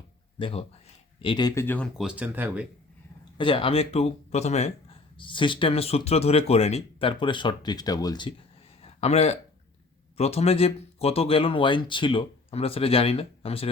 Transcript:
দেখো, এই টাইপের যখন কোশ্চেন থাকবে, আচ্ছা, আমি একটু প্রথমে সিস্টেমের সূত্র ধরে করে নিই, তারপরে শর্ট ট্রিক্সটা বলছি। আমরা প্রথমে যে কত গ্যালন ওয়াইন ছিল আমরা সেটা জানি না, আমি সেটা।